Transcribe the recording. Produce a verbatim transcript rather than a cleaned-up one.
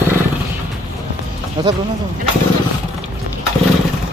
Nasa bro, nasa.